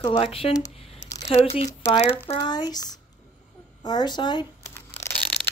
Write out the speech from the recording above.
Collection, Cozy Fireflies, Fireside.